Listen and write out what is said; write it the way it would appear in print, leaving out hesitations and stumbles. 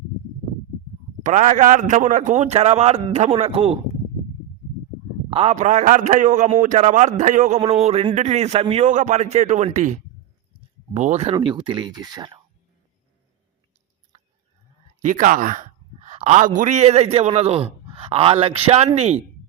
ప్రాగార్థమునకు చరమార్థమునకు ఆ ప్రాగార్థయోగము చరమార్థయోగమును రెండిటిని సంయోగపరిచేటువంటి బోధను నీకు తెలియజేశాను. ఇక ఆ గురి ఏదైతే ఉన్నదో ఆ లక్ష్యాన్ని